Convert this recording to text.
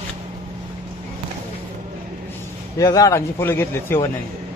या झाडांची फुलं घेतली शिवण्याने.